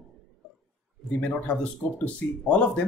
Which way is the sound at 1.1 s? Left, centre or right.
Left.